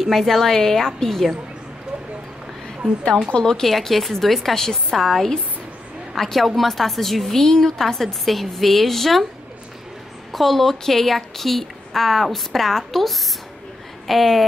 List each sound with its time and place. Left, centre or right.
0.1 s a woman's voice: centre
3.3 s a woman's voice: centre
3.6 s a woman's voice: centre
10.3 s a woman's voice: centre